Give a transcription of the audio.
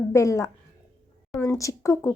ಬೆಲ್ಲ. ಒಂದು ಚಿಕ್ಕ.